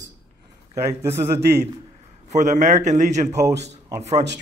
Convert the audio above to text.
Okay, this is a deed for the American Legion Post on Front Street.